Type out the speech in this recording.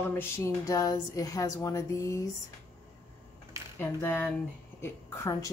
The machine does, it has one of these, and then it crunches.